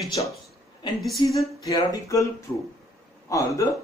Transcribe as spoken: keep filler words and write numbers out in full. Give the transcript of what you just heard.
Kirchhoff's, and this is a theoretical proof or the.